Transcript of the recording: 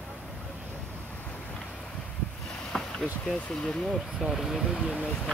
Ur skañset ganeoc'h sort.